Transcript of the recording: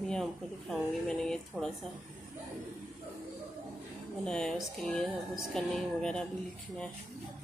भी आपको दिखाऊंगी। मैंने ये थोड़ा सा बनाया उसके लिए, अब उसका नेम वगैरह भी लिखना है।